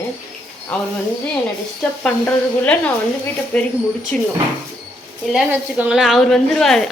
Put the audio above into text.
அவர் வந்து என்னை டிஸ்டர்ப் பண்ணுறதுக்குள்ளே நான் வந்து வீட்டை பெருக்கி முடிச்சிடணும். இல்லைன்னு வச்சுக்கோங்களேன், அவர் வந்துடுவார்.